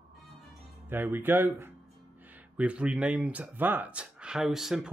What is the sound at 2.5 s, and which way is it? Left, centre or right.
Speech, right.